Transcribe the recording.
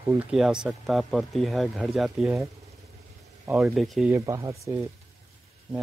फूल की आवश्यकता पड़ती है, घट जाती है। और देखिए ये बाहर से मैं।